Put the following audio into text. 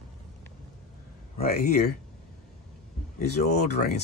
Right here is your oil drain.